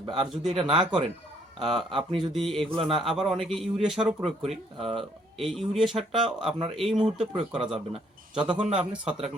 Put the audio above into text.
আর যদি এটা না করেন, আপনি যদি এগুলো না, আবার অনেকে ইউরিয়া সারও প্রয়োগ করি, এই ইউরিয়া সারটা আপনার এই মুহূর্তে প্রয়োগ করা যাবে না যতক্ষণ না আপনি ছত্রাক।